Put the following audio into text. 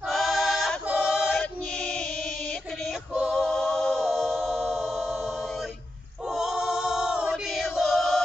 Охотник лихой у.